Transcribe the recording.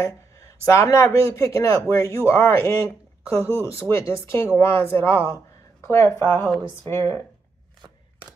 So I'm not really picking up where you are in cahoots with this King of Wands at all. Clarify, Holy Spirit.